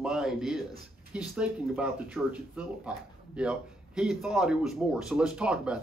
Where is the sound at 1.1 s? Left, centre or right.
Centre.